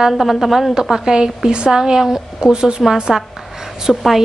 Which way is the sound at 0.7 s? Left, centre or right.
Centre.